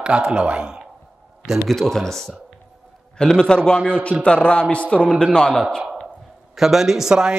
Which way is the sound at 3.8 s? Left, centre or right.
Left.